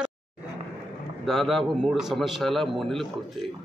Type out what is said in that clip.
దాదాపు 3 సంవత్సరాల 3 నెలలు పూర్తయింది.